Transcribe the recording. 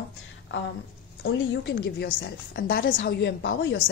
Only you can give yourself, and that is how you empower yourself.